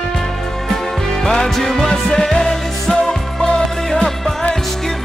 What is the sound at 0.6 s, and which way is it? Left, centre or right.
Music, centre.